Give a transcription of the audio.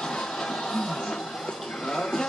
Okay.